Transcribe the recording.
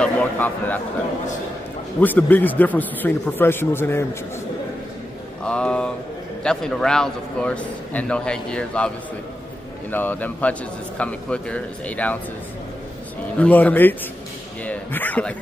More confident after that. What's the biggest difference between the professionals and amateurs? Definitely the rounds, of course, and no headgears, obviously. You know, them punches is coming quicker. It's 8 ounces. So, you know, you love them eights? Yeah, I like.